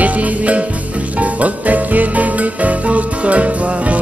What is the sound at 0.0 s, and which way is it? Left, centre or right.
Music, right.